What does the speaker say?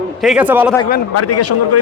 ঠিক আছে, ভালো থাকবেন, বাড়ি থেকে সুন্দর করে।